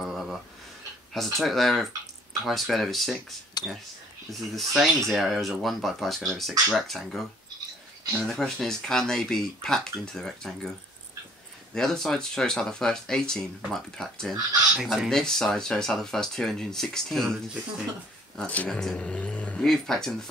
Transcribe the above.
blah, blah, blah. Has a total area of pi squared over 6. Yes. This is the same as the area as a 1 by pi squared over 6 rectangle. And then the question is, can they be packed into the rectangle? The other side shows how the first 18 might be packed in. 18. And this side shows how the first 216 216. Might be packed in. You've packed in the